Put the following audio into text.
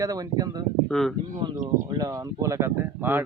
ಹೊಂದ್ಕೊಂಡು ನಿಮ್ಗೂ ಒಂದು ಒಳ್ಳೆ ಅನುಕೂಲ ಆಗತ್ತೆ ಮಾಡಿ.